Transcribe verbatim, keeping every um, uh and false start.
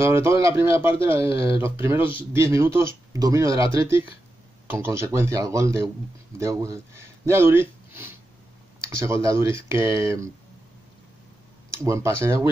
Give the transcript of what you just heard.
Sobre todo en la primera parte, eh, los primeros diez minutos, dominio del Athletic, con consecuencia el gol de, de, de Aduriz. Ese gol de Aduriz que... Buen pase de